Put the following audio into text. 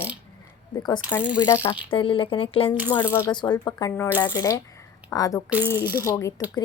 Because ಕಣ್ಣು ಬಿಡೋಕ್ಕಾಗ್ತಾ ಇರಲಿಲ್ಲ, ಯಾಕೆಂದರೆ ಕ್ಲೆನ್ಸ್ ಮಾಡುವಾಗ ಸ್ವಲ್ಪ ಕಣ್ಣೊಳಗಡೆ ಅದು ಇದು ಹೋಗಿತ್ತು.